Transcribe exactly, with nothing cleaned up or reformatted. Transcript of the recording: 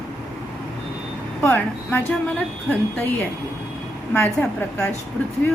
पण माझ्या मनात खंतही आहे. माझा प्रकाश पृथ्वी.